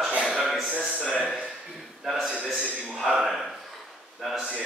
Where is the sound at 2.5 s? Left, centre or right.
Centre.